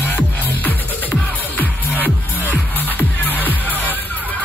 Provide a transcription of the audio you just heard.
(no speech)